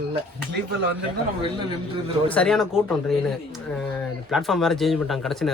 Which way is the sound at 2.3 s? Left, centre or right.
Centre.